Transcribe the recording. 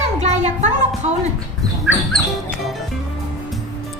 ลูกหลานอยากฟังนกเขาน่ะ